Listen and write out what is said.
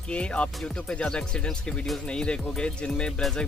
कि आप YouTube पे ज़्यादा एक्सीडेंट्स की वीडियोस नहीं देखोगे जिनमें ब्रेजा।